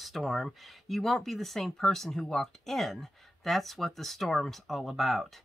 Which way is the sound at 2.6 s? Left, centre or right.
Centre.